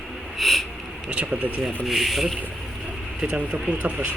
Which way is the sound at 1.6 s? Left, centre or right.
Centre.